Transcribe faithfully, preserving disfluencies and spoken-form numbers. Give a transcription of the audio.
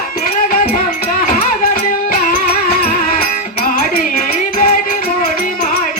ನನಗ ಸ್ವಂತ ಹಾಗಲಿಲ್ಲ. ಗಾಡಿ ಬೇಡಿ ಮೋಡಿ ಮಾಡಿ.